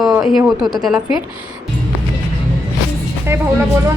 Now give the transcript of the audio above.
हे होत होतं त्याला फिट. काही भाऊला बोलवा.